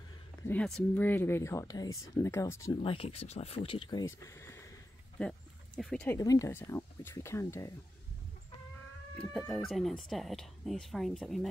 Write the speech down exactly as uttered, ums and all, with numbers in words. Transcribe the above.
Because we had some really, really hot days and the girls didn't like it because it was like forty degrees. That if we take the windows out, which we can do, and put those in instead, these frames that we made.